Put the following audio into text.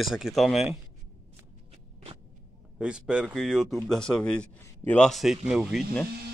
Esse aqui também. Eu espero que o YouTube dessa vez ele aceite meu vídeo, né?